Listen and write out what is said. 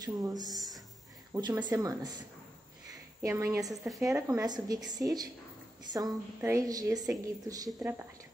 Últimas semanas. E amanhã, sexta-feira, começa o Geek City, que são 3 dias seguidos de trabalho.